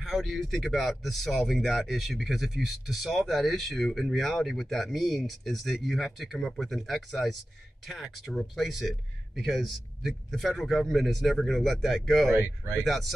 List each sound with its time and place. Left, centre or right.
0.0 s speech: centre
12.4 s speech: right
12.7 s speech: centre